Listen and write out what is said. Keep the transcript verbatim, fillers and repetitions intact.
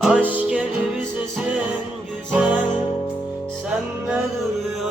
Aşk elbisesi en güzel sende duruyor.